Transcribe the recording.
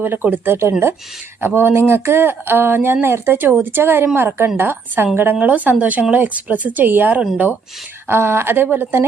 കൊടുത്തിട്ടുണ്ട്. അപ്പോൾ നിങ്ങൾക്ക് ഞാൻ നേരത്തെ ചോദിച്ച കാര്യം മറക്കണ്ട. സങ്കടങ്ങളോ സന്തോഷങ്ങളോ എക്സ്പ്രസ് ചെയ്യാറുണ്ടോ? അതേപോലെ തന്നെ.